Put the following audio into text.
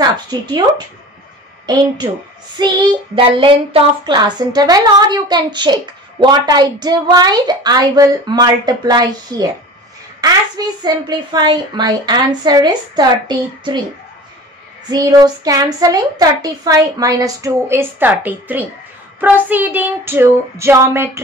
Substitute into C, the length of class interval, or you can check what I divide, I will multiply here. As we simplify, my answer is 33. Zeros cancelling, 35 minus 2 is 33. Proceeding to geometric.